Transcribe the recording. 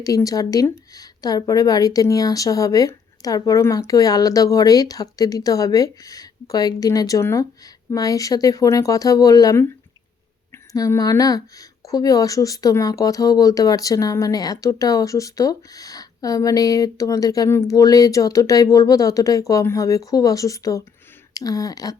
3-4 দিন, তারপরে বাড়িতে নিয়ে আসা হবে। তারপরও মাকে ওই আলাদা ঘরেই থাকতে দিতে হবে কয়েকদিনের জন্য। মায়ের সাথে ফোনে কথা বললাম, মা না খুবই অসুস্থ, মা কথাও বলতে পারছে না, মানে এতটা অসুস্থ, মানে তোমাদেরকে আমি বলে যতটাই বলবো ততটাই কম হবে, খুব অসুস্থ।